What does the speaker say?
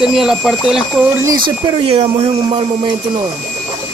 Tenía la parte de las codornices, pero llegamos en un mal momento, no.